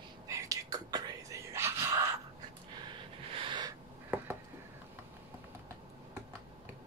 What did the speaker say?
Then you get good grades, and you ha ha.